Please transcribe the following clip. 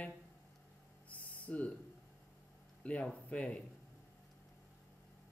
饲料费。